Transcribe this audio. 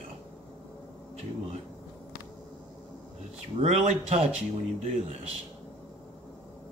Too much. It's really touchy when you do this.